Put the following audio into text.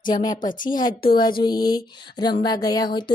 જમ્યા પછી હાથ ધોવા જોઈએ. રમવા ગયા હોય તો.